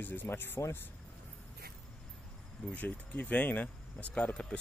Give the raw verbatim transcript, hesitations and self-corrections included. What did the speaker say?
Smartphones do jeito que vem, né? Mas claro que a pessoa